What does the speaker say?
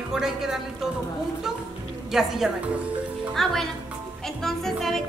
Mejor hay que darle todo junto y así ya no hay problema. Ah, bueno. Entonces, ¿sabe?